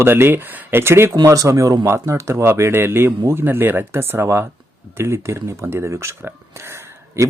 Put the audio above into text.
HD Kumaraswamy ಅವರು ಮಾತನಾಡ್ತಿರುವ ವೇಳೆಯಲ್ಲಿ ಮೂಗಿನಲ್ಲಿ ರಕ್ತಸ್ರಾವ ದಿಳಿದಿರ್ನಿ ಬಂದಿದೆ ವೀಕ್ಷಕರೇ. ಈ.